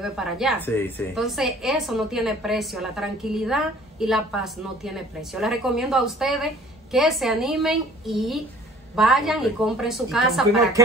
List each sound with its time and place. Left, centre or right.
0.0 s a woman's voice: centre